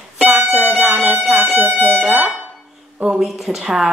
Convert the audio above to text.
Fatter than a caterpillar. Or we could have